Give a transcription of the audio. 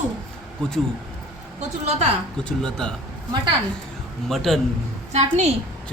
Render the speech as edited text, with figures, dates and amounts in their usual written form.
কচু। কচুর লতা। কচুর লতা। মাটন। মাটন। চাটনি।